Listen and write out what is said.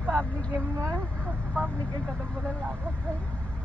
পাবলিকের কথা বলে লাভ আছে।